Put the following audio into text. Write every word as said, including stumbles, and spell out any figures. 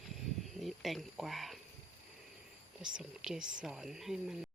นี่แตงกวา ผสมเกสรให้มัน